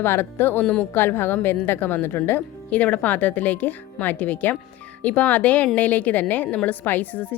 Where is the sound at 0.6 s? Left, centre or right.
Centre.